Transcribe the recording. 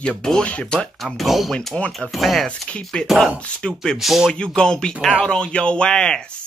Your bullshit, but I'm going on a fast. Keep it up, stupid boy. You gon' be out on your ass.